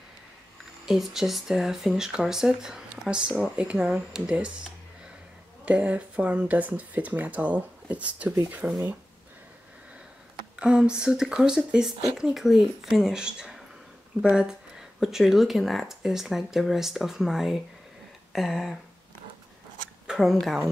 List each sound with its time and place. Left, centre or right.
0.8 s speech: centre
10.5 s speech: centre
20.1 s speech: centre